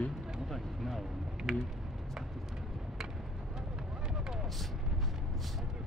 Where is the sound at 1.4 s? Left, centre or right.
Centre.